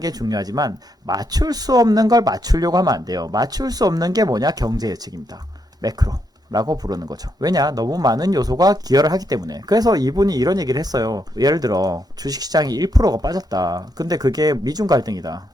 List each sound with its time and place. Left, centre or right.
0.0 s speech: right